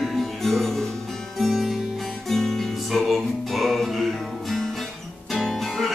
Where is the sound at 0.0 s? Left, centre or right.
Centre.